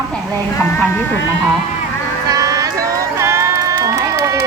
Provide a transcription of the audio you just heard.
แข็งแรงสำคัญที่สุดนะคะ สาธุค่ะ ขอให้ OA